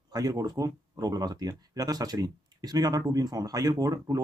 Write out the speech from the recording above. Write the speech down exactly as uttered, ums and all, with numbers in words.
Higher court उसको रोक लगा सकती है। फिर आता है सर्चरी, इसमें क्या आता है? To be informed, higher court to।